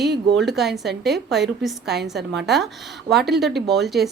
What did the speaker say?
Gold coins అంటే 5 rupees coins అనమాట. వాటితోటి బౌల్ చేసి.